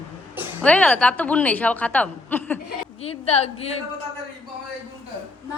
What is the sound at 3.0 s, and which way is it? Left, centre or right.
Speech, left.